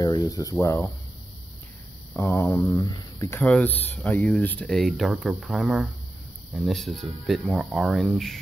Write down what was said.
Areas as well. Because I used a darker primer, and this is a bit more orange.